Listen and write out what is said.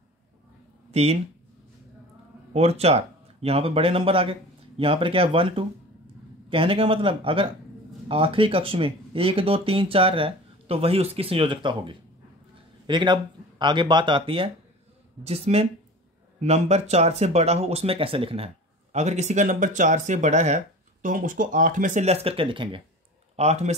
3 और 4, यहाँ पर बड़े नंबर आ गए। यहाँ पर क्या है 1 2। कहने का मतलब अगर आखिरी कक्ष में 1 2 3 4 है तो वही उसकी संयोजकता होगी। लेकिन अब आगे बात आती है जिसमें नंबर 4 से बड़ा हो उसमें कैसे लिखना है। अगर किसी का नंबर 4 से बड़ा है तो हम उसको 8 में से लेस करके लिखेंगे। 8 में।